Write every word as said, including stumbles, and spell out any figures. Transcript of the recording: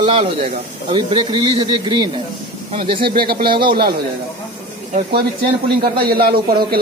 लाल हो जाएगा। अभी ब्रेक रिलीज है तो ये ग्रीन है, है ना, जैसे ही ब्रेक अप्लाई होगा वो लाल हो जाएगा। और कोई भी चेन पुलिंग करता है ये लाल ऊपर होकर।